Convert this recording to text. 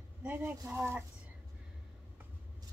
Then I got